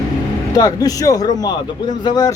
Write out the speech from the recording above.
Так, ну що, громадо, будемо завершувати.